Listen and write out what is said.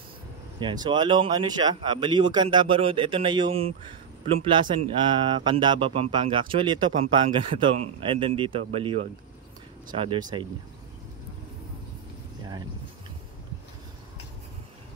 Yan. So along ano siya, Baliwag Candaba Road. Ito na yung Plum Plaza, Candaba, Pampanga. Actually ito Pampanga na to. And then dito Baliwag sa other side niya. Yan.